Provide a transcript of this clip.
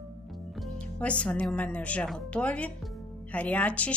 Ось вони у мене вже готові, гарячі.